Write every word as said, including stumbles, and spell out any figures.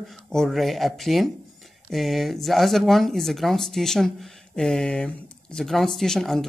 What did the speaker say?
or uh, a plane. Uh, the other one is the ground station. Uh, the ground station and.